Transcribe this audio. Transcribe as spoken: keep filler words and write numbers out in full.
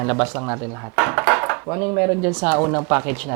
Labas lang natin lahat. Kung ano yung meron dyan sa unang package natin.